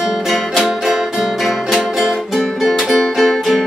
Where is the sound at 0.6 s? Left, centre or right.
Centre.